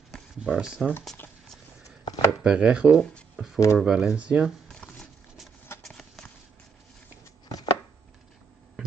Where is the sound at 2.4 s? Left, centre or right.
Centre.